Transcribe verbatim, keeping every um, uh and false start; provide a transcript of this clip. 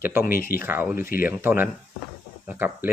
จะต้องมีสีขาวหรือสีเหลืองเท่านั้น นะครับ